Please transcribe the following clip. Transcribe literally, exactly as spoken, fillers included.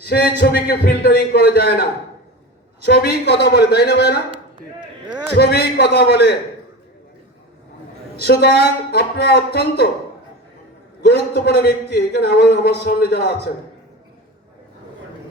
সেই ছবিকে ফিল্টারিং করা যায় না। ছবি কথা বলে, তাই না ভাইরা? ছবি কথা বলে। সুতরাং আপনারা অত্যন্ত গুরুত্বপূর্ণ ব্যক্তি এখানে আমার আমার সামনে যারা আছেন।